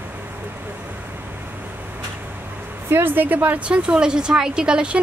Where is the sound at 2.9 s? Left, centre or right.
Right.